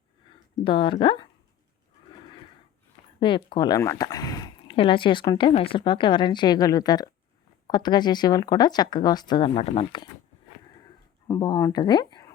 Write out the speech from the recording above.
దోరగా వేపుకోవాలన్నమాట. ఇలా చేసుకుంటే మైసూర్పాకు ఎవరైనా చేయగలుగుతారు. కొత్తగా చేసేవాళ్ళు కూడా చక్కగా వస్తుంది అన్నమాట మనకి, బాగుంటుంది.